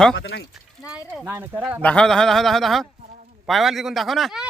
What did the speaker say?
नाही रे. दाखव दाखव दाखव दाखव दाखव, पायवाल तिकून दाखव ना.